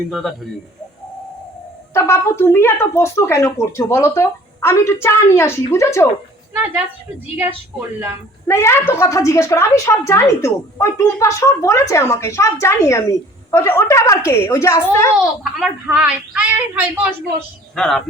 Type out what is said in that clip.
ঢেলে। তা বাপু, তুমি এত প্রশ্ন কেন করছো বলো তো? আমি একটু চা নিয়ে আসি, বুঝেছো? না, জাস্ট একটু জিজ্ঞাসা করলাম। না, এত কথা জিজ্ঞেস করো, আমি সব জানি তো। ওই টুম্পা সব বলেছে আমাকে, সব জানি আমি। ওটা আবার কে ওই যে ও আসছে? আমার ভাই। আয় আয় ভাই, বস বস। স্যার, আপনি।